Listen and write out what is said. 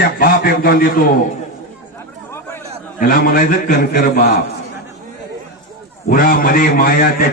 बाप योगदान देतो, त्याला म्हणायचं कणकर बाप. उरामध्ये माया त्या.